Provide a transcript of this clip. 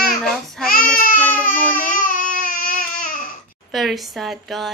Anyone else having this kind of morning? Very sad, guys.